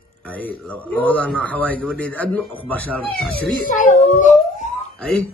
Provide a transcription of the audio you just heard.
Ay, labadana waxa waaye gabadheeda Adno oo ku baashaal rabta cashriye ay.